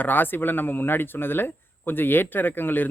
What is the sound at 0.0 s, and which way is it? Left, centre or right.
Speech, left.